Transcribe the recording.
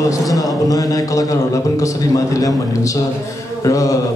सोचना अब नयाँ नयाँ कलाकारहरूलाई पनि कसरी माथि ल्याऊँ भन्ने हुन्छ र।